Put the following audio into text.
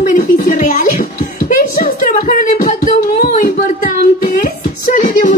Beneficio real. Ellos trabajaron en pactos muy importantes. Yo le di un